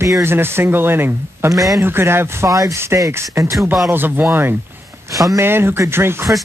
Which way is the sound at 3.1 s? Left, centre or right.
Right.